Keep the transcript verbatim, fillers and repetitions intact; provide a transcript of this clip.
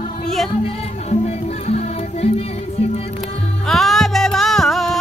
አበባ።